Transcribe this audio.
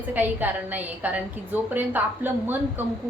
काही कारण नाहीये, कारण की जोपर्यंत आपलं मन कमकुवत.